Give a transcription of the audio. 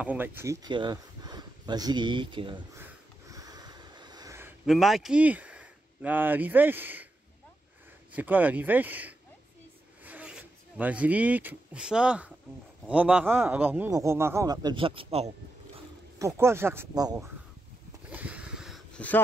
Aromatique, basilic, le maquis, la rivèche. C'est quoi la rivèche? Basilic, ça, romarin. Alors nous, le romarin, on l'appelle Jack Sparrow. Pourquoi Jack Sparrow? C'est ça.